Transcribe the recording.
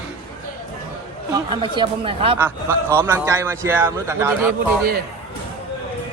เอามาเชียร์ผมหน่อยครับ อ่ะขอกำลังใจมาเชียร์มนุษย์ต่างดาว พูดดีๆพูดดีๆ